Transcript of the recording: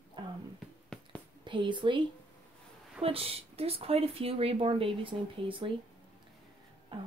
Paisley, which there's quite a few reborn babies named Paisley.